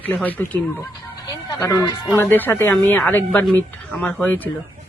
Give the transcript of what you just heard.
হয়তো চিনব, কারণ ওনাদের সাথে আমি আরেকবার মিট আমার হয়েছিল।